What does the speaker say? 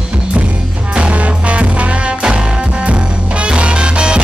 (no speech)